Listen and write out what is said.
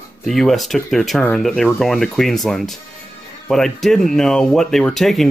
The U.S. took their turn, that they were going to Queensland. But I didn't know what they were taking.